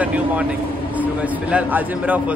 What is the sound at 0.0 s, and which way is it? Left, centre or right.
A man's voice, centre.